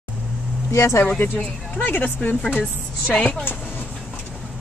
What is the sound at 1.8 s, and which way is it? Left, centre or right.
Speech, left.